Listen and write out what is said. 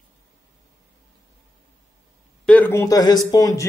Pergunta respondida.